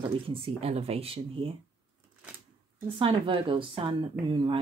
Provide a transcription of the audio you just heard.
That we can see elevation here. The sign of Virgo, Sun, Moon,